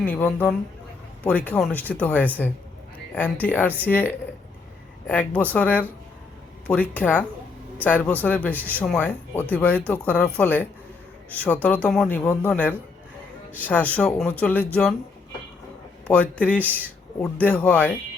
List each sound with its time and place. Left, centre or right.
0.0 s speech: centre
16.0 s speech: centre